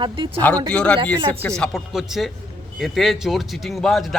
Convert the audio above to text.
ভারতীয়রা বিএসএফকে সাপোর্ট করছে, এতে চোর চিটিংবাজ।